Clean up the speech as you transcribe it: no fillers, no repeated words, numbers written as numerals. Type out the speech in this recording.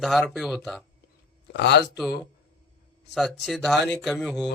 10 रुपये होता. आज तो 710ने कमी होऊन.